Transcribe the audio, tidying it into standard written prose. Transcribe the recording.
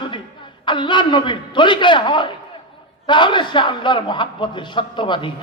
যদি আল্লাহর নবীর তরিকায় হয়, তাহলে সে আল্লাহর মহাব্বতের সত্যবাদী।